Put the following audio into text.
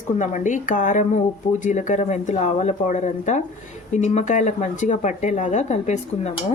వేసుకుందామండి. కారము, ఉప్పు, జీలకర్ర, మెంతులు, ఆవాల పౌడర్ అంతా ఈ నిమ్మకాయలకు మంచిగా పట్టేలాగా కలిపేసుకుందాము.